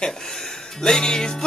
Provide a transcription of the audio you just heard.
Ladies,